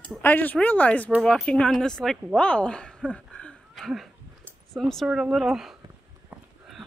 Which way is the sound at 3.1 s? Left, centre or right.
Centre.